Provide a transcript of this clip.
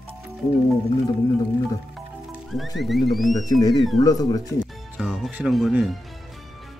오, 먹는다, 먹는다, 먹는다. 오, 확실히 먹는다, 먹는다. 지금 애들이 놀라서 그렇지. 자, 확실한 거는.